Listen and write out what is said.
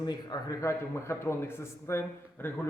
Агрегатів мехатронних систем, регулювання.